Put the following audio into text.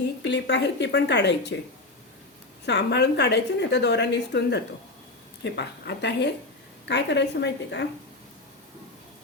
ही clip आहे ती पण काढायची, सांभाळून काढायची, नाही तर दोरा निसटून जातो. हे पहा, आता हे काय करायचं माहिती आहे का?